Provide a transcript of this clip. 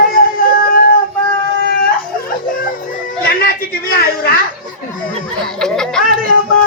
என்னாச்சு டிவி ஆயுரா? அடி அம்மா.